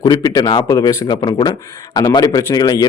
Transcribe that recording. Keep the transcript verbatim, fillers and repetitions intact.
குறிப்பிட்ட நாற்பது வயசுக்கு அப்புறம் கூட அந்த மாதிரி பிரச்சனைகள்.